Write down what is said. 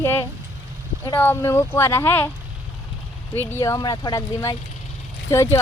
હે, એનો અમે મૂકવાના હે વિડીયો હમણાં થોડાક દીમાં જ જોજો.